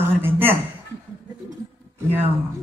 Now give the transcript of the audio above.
Bender. Yo.